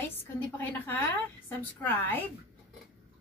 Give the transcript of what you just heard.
Guys, kung di pa kayo naka-subscribe,